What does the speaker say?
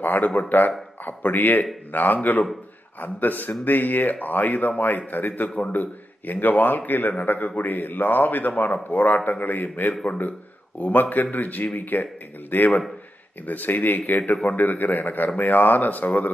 பாடுபட்டார். அப்படியே நாங்களும் அந்த சிந்தையே ஆயுதமாய் தரித்து கொண்டு எங்க வாழ்க்கையில நடக்கக்கூடிய எல்லா விதமான போராட்டங்களையும் மேற்கொண்டு உமக்கென்று ஜீவிக்க எங்கள் தேவன் இந்த செய்தியை கேட்டுக்கொண்டிருக்கிற எனக்கு அருமையான சகோதர.